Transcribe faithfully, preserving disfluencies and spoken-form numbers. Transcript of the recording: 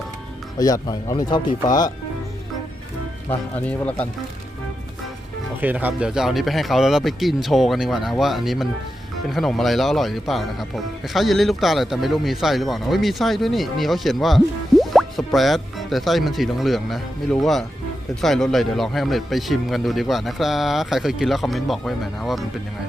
ประหยัดหน่อยออมเล็ตชอบสีฟ้า มาอันนี้ก็แล้วกัน โอเคนะครับ เดี๋ยวจะเอานี้ไปให้เขาแล้วเราไปกินโชว์กันดีกว่านะว่าอันนี้มันเป็นขนมอะไรแล้วอร่อยหรือเปล่านะครับผมคล้ายๆเยลลี่ลูกตาแหละแต่ไม่รู้มีไส้หรือเปล่านะเฮ้ยมีไส้ด้วยนี่นี่เขาเขียนว่า spread แต่ไส้มันสีเหลืองๆนะ ไม่รู้ว่าเป็นไส้รสอะไรเดี๋ยวลองให้ออมเล็ตไปชิมกันดูดีกว่านะครับใครเคยกินแล้วคอมเมนต์บอกไว้หน่อยนะว่ามันเป็นยังไง